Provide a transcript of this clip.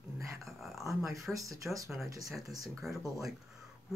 On my first adjustment, I just had this incredible, like,